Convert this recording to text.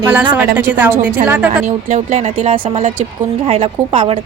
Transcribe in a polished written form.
मला असं वाटतं की जाऊ दे तिला आता. आणि उठल्या उठल्या ना तिला असं मला चिपकून राहायला खूप आवडतं.